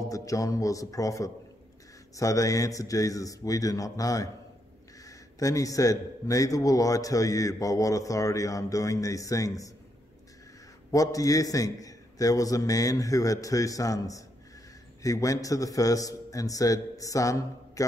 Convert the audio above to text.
That John was a prophet. So they answered Jesus, "We do not know." Then he said, "Neither will I tell you by what authority I am doing these things. What do you think? There was a man who had two sons. He went to the first and said, 'Son, go